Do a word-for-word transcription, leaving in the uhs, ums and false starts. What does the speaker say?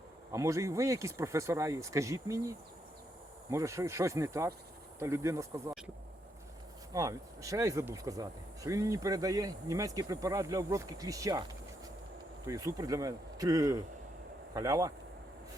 А може, і ви якісь професора є? Скажіть мені. Може, що- щось не так, та людина сказала. А, ще й забув сказати, що він мені передає німецький препарат для обробки кліща. То є супер для мене. Ти, халява.